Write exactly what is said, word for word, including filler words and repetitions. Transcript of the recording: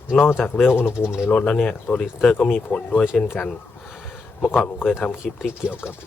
นอกจากเรื่องอุณหภูมิในรถแล้วเนี่ย ตัว resistor ก็มีผลด้วยเช่นกัน เมื่อก่อนผมเคยทำคลิปที่เกี่ยวกับ